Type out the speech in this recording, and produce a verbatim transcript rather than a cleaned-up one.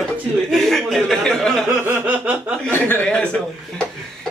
Eso.